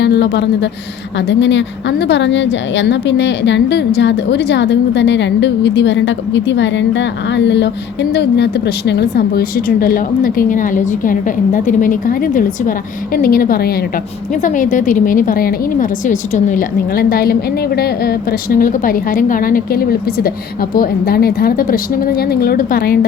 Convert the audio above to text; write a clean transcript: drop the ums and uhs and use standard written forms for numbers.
ആണല്ലോ പറഞ്ഞത്. അതെങ്ങനെയാണ് അന്ന് പറഞ്ഞ എന്നാൽ പിന്നെ ഒരു ജാതകം തന്നെ രണ്ട് വിധി വരണ്ട അല്ലല്ലോ, എന്തോ ഇതിനകത്ത് പ്രശ്നങ്ങൾ സംഭവിച്ചിട്ടുണ്ടല്ലോ എന്നൊക്കെ ഇങ്ങനെ ആലോചിക്കാനട്ടോ. എന്താ തിരുമേനി കാര്യം തെളിച്ച് പറ എന്നിങ്ങനെ പറയാൻ കേട്ടോ. ഈ സമയത്ത് തിരുമേനി പറയാണ്, ഇനി മറച്ചു വെച്ചിട്ടൊന്നുമില്ല, നിങ്ങളെന്തായാലും എന്നെ ഇവിടെ പ്രശ്നങ്ങൾക്ക് പരിഹാരം കാണാനൊക്കെയല്ലേ വിളിപ്പിച്ചത്. അപ്പോൾ എന്താണ് യഥാർത്ഥ പ്രശ്നമെന്ന് ഞാൻ നിങ്ങളോട് പറയേണ്ടത്.